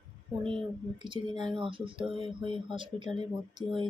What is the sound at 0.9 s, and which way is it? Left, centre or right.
Speech, centre.